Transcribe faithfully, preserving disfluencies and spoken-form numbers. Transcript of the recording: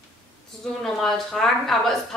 So normal tragen, aber es passt.